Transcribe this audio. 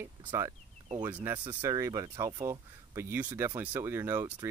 It's not always necessary, but it's helpful. But you should definitely sit with your notes 3